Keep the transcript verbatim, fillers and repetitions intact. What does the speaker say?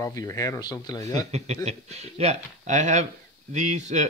Off your hand or something like that. Yeah, I have these uh,